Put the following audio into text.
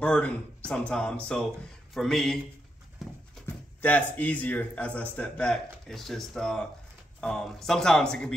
Burden sometimes. So for me, that's easier as I step back. It's just sometimes it can be.